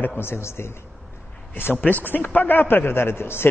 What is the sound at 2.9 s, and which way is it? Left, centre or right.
Speech, left.